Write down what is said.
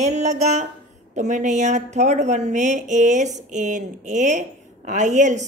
लगा, तो मैंने यहाँ थर्ड वन में SNAIL।